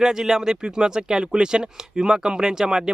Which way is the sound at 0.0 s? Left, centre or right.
Centre.